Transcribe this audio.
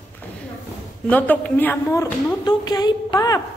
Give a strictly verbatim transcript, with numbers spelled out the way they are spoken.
No toque, mi amor, no toque ahí, pap.